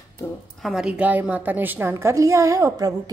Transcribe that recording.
तो हमारी गाय माता ने स्नान कर लिया है और प्रभु के।